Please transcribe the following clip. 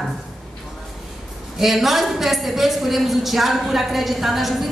Nós do PSDB escolhemos o Tiago por acreditar na juventude.